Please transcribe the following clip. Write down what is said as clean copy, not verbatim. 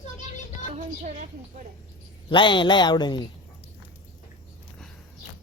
લાય લાય, આવડે નહીં.